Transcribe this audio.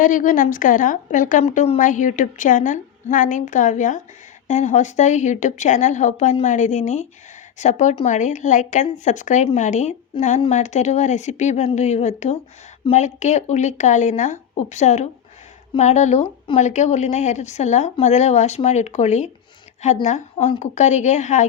ಎಲ್ಲರಿಗೂ ನಮಸ್ಕಾರ. Welcome to my YouTube channel. ನಾನು ನಿಮ್ಮ ಕಾವ್ಯ. ನಾನು ಹೊಸದಾಗಿ YouTube channel open ಮಾಡಿದ್ದೀನಿ. ಸಪೋರ್ಟ್ ಮಾಡಿ, like and subscribe ಮಾಡಿ. ನಾನು ಮಾಡ್ತಿರುವ ರೆಸಿಪಿ ಬಂದು ಇವತ್ತು ಮೊಳಕೆ ಹುರುಳಿಕಾಳಿನ ಉಪ್ಸಾರು ಮಾಡಲು ಮೊಳಕೆ ಹುರುಳಿನ 2 ಸಲ ಮೊದಲೇ ವಾಶ್ ಮಾಡಿ ಇಟ್ಕೊಳ್ಳಿ. ಅದನ್ನ ಒಂದು ಕುಕ್ಕರಿಗೆ ಹಾಕಿ.